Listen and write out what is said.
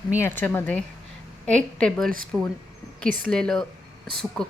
मी याच्यामध्ये 1 टेबलस्पून किसलेलं सुकं.